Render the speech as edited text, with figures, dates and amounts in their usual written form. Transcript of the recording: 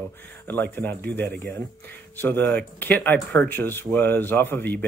I'd like to not do that again. So the kit I purchased was off of eBay.